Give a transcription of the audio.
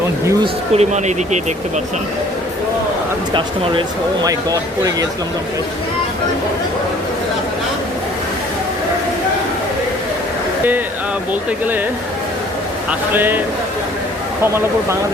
এবং হিউজ পরিমাণ এদিকে দেখতে পাচ্ছেন কাস্টমার রয়েছে। ও মাই গড, পড়ে গিয়েছিলাম তো। বলতে গেলে আসলে কমলাপুর বাংলাদেশ।